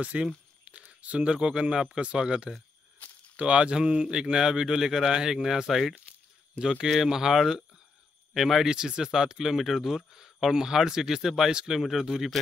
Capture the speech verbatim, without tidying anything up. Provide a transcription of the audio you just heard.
वसीम, सुंदर कोकन में आपका स्वागत है। तो आज हम एक नया वीडियो लेकर आए हैं, एक नया साइट जो कि Mahad M I D C से सात किलोमीटर दूर और महाड़ सिटी से बाईस किलोमीटर दूरी पे।